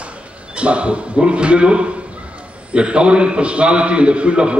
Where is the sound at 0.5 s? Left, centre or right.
Right.